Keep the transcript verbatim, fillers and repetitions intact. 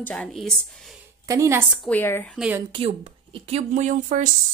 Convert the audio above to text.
Dyan is, kanina square, ngayon cube. I-cube mo yung first.